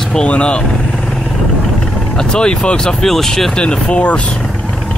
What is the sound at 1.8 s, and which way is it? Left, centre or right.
Speech, centre.